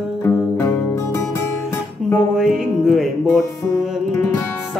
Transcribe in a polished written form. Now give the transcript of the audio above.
Mỗi người một phương.